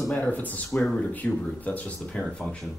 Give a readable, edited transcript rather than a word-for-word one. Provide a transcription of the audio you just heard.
Doesn't matter if it's the square root or cube root, that's just the parent function.